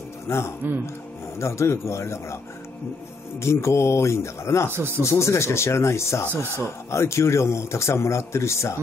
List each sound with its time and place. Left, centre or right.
0.3 s speech: left
3.3 s speech: left
4.6 s speech: right
5.0 s speech: left